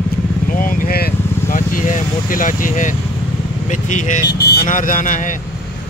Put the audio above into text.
लौंग है, लाची है, मोटी लाची है, मेथी है, अनारदाना है।